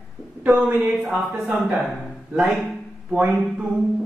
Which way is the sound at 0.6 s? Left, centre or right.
Centre.